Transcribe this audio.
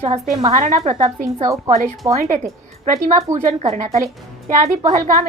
हस्ते महाराणा प्रताप सिंग चौक, college point येथे प्रतिमा पूजन करण्यात आले. त्याआधी पहलगाम.